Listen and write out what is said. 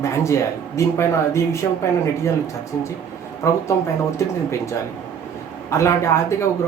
Ban చేయాలి. దీని విషయం పైన నెటిజన్లు చర్చించి ప్రభుత్వం పైన ఒత్తిడిని పెంచాలి. అలాంటి ఆర్థిక.